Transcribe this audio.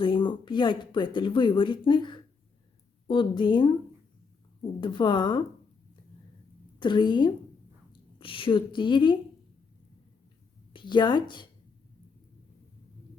5 петель виворітних. 1, 2, 3, 4, 5.